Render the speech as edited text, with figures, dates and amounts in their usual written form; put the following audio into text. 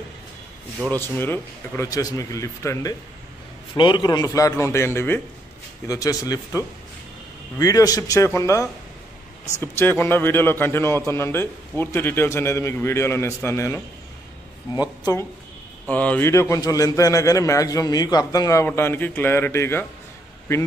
చూడవచ్చు మీరు. ఇక్కడ వచ్చేసి మీకు లిఫ్ట్ అండి. ఫ్లోర్కి 2 ఫ్లాట్లు ఉంటాయండి ఇవి. ఇది వచ్చేసి lift. Video skip చేయకుండా వీడియోలో కంటిన్యూ అవుతుందండి. పూర్తి డీటెయిల్స్ అనేది మీకు వీడియోలోనే ఇస్తాను నేను. మొత్తం వీడియో కొంచెం లెంత్ అయినా కానీ మ్యాక్సిమం మీకు అర్థం కావడానికి క్లారిటీగా పిన్.